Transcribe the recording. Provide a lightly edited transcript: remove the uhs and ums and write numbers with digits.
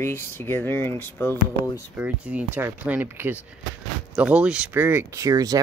Together and expose the Holy Spirit to the entire planet, because the Holy Spirit cures